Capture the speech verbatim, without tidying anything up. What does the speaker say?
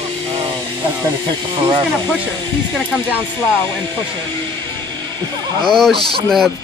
Oh, That's gonna take forever. He's gonna push her. He's gonna come down slow and push her. Oh, snap.